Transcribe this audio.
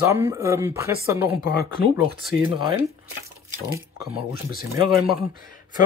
Presst dann noch ein paar Knoblauchzehen rein. So, kann man ruhig ein bisschen mehr reinmachen.